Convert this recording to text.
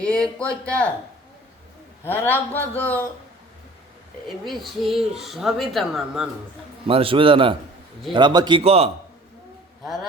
এ কয়টা হেরাব্বা তো বেশি সবিতা না মানুষ। মানে সুবিধা না। জি। রাব্বা কি ক? হেরা।